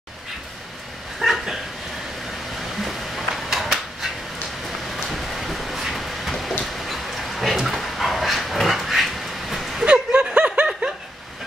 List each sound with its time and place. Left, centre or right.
1.2 s dog: centre
2.8 s a sound: centre
6.6 s dog: centre
9.8 s snicker: right